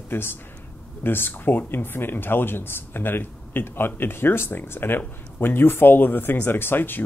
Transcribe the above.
This quote infinite intelligence, and that it hears things, and when you follow the things that excite you,